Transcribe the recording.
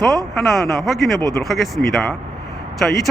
하나하나 확인해 보도록 하겠습니다. 자, 이